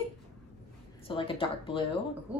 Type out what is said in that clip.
So like a dark blue.